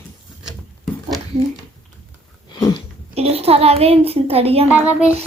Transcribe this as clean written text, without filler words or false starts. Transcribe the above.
Bakın. Yunus tarağı verir misin? Tarayacağım. Bana bir.